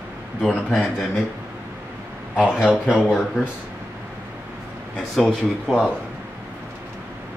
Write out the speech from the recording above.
During the pandemic, our healthcare workers, and social equality.